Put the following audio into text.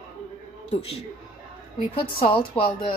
Douche. We put salt while the